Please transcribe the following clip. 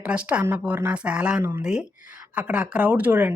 Trust Annapurna శాల అని ఉంది. అక్కడ క్రౌడ్ చూడండి.